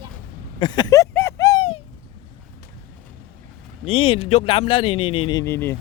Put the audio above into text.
นี่ยกดำแล้วนี่ นี่ นี่